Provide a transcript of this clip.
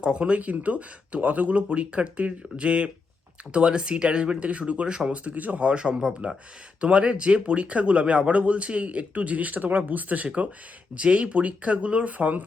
কখনোই কিন্তু তো অতগুলো পরীক্ষার্থীর যে তোমাদের সিট অ্যারেঞ্জমেন্ট থেকে শুরু করে সমস্ত কিছু হওয়া সম্ভব না। তোমাদের যে পরীক্ষাগুলো, আমি আবারও বলছি, এই একটু জিনিসটা তোমরা বুঝতে শেখো, যেই পরীক্ষাগুলোর ফর্ম